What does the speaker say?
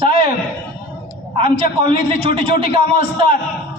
साहेब, आमच्या कॉलनीतली छोटी छोटी कामं असतात.